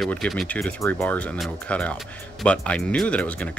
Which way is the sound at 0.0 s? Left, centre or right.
Centre.